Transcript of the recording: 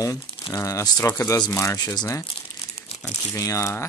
As trocas das marchas, né? Aqui vem a A.